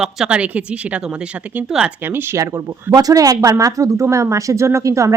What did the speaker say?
চকচকা রেখেছি সেটা তোমাদের সাথে কিন্তু আজকে আমি শেয়ার করব। বছরে একবার মাত্র দুটো মাসের জন্য কিন্তু আমরা।